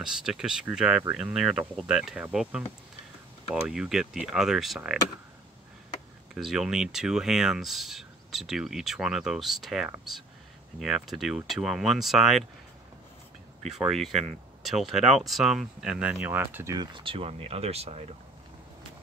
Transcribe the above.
Stick a screwdriver in there to hold that tab open while you get the other side, because you'll need two hands to do each one of those tabs, and you have to do two on one side before you can tilt it out some, and then you'll have to do the two on the other side.